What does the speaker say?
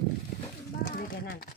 Sige, kanan.